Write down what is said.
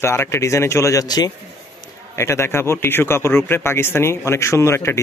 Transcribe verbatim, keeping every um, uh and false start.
তো আরেকটা ডিজাইনে চলে যাচ্ছি, এটা দেখাবো টিস্যু কাপড়ের উপরে পাকিস্তানি অনেক সুন্দর একটা।